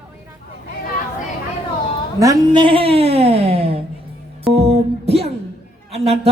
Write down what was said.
นั่นแน่ โอมเพียงอนันต